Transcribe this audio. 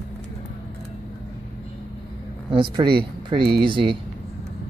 And it's pretty easy.